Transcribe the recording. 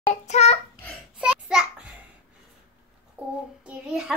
차, 세, 사. 코끼리.